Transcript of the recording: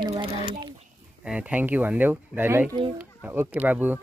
Thank you भनिदेऊ दाइलाई। Okay Babu.